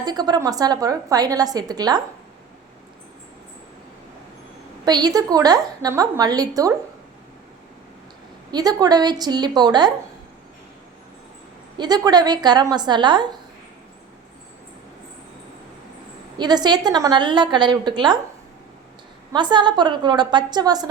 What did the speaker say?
அதுக்கப்புறம் மசாலா பொருள் ஃபைனலாக சேர்த்துக்கலாம். இப்போ இது கூட நம்ம மல்லித்தூள், இது கூடவே சில்லி பவுடர், இது கூடவே கரம் மசாலா, இதை சேர்த்து நம்ம நல்லா கிளறி விட்டுக்கலாம். மசாலா பொருட்களோட பச்சை வாசனை.